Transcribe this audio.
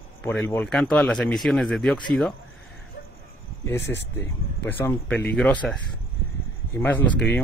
Por el volcán, todas las emisiones de dióxido pues son peligrosas, y más los que vivimos.